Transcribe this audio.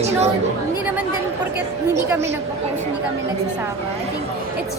Hindi naman din porket hindi kami nagpo-post, hindi kami nagsasama. I think it's